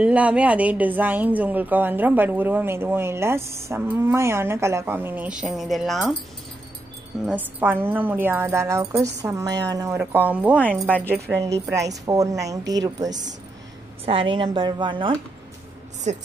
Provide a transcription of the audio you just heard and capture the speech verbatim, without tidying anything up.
ஃபுல்லாகவே அதே டிசைன்ஸ் உங்களுக்கு வந்துடும். பட் உருவம் எதுவும் இல்லை. செம்மையான கலர் காம்பினேஷன். இதெல்லாம் மிஸ் பண்ண முடியாத அளவுக்கு செம்மையான ஒரு combo and budget friendly price, four ninety rupees. Saree number one nought six.